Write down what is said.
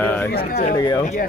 चढ़ गया हूँ।